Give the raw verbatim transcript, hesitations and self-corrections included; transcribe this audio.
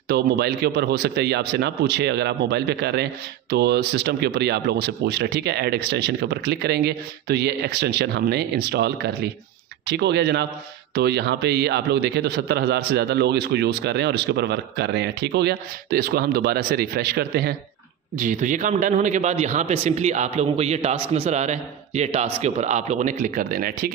तो मोबाइल के ऊपर हो सकता है ये आपसे ना पूछे, अगर आप मोबाइल पे कर रहे हैं तो सिस्टम के ऊपर ये आप लोगों से पूछ रहे हैं, ठीक है। ऐड एक्सटेंशन के ऊपर क्लिक करेंगे तो ये एक्सटेंशन हमने इंस्टॉल कर ली, ठीक हो गया जनाब। तो यहाँ पे ये आप लोग देखें तो सत्तर हज़ार से ज़्यादा लोग इसको यूज़ कर रहे हैं और इसके ऊपर वर्क कर रहे हैं, ठीक हो गया। तो इसको हम दोबारा से रिफ़्रेश करते हैं जी। तो ये काम डन होने के बाद यहाँ पे सिंपली आप लोगों को ये टास्क नज़र आ रहा है, ये टास्क के ऊपर आप लोगों ने क्लिक कर देना है, ठीक है।